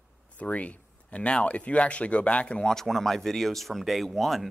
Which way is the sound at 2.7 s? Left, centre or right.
Centre.